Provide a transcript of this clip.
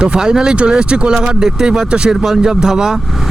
তো ফাইনালি চলে এসেছি কোলাঘাট, দেখতেই পাচ্ছ শের পাঞ্জাব ধাবা।